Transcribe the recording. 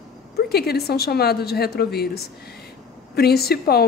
Por que que eles são chamados de retrovírus?